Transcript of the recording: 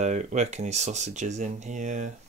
So working these sausages in here.